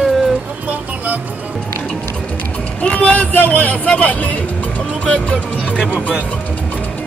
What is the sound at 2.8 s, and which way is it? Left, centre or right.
Speech, left.